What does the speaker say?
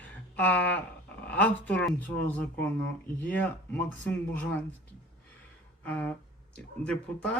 А автором цього закону є Максим Бужанський, депутат.